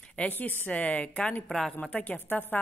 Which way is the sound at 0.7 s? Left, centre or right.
Centre.